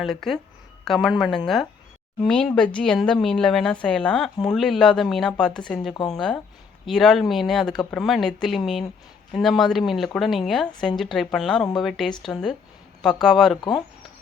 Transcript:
சேனலுக்கு கமெண்ட் பண்ணுங்கள். மீன் பஜ்ஜி எந்த மீனில் வேணால் செய்யலாம். முள் இல்லாத மீனாக பார்த்து செஞ்சுக்கோங்க. இறால் மீன், அதுக்கப்புறமா நெத்திலி மீன், இந்த மாதிரி மீனில் கூட நீங்கள் செஞ்சு ட்ரை பண்ணலாம். ரொம்பவே டேஸ்ட் வந்து பக்காவாக இருக்கும்.